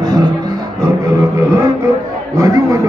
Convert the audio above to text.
Wajua.